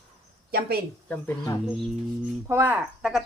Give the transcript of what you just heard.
จำเป็น จำเป็นมากเลย เพราะว่าตั๊ก